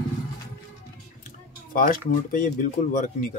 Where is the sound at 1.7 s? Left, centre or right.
Left.